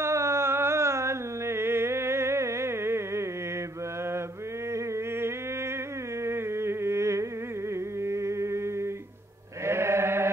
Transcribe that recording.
بابي.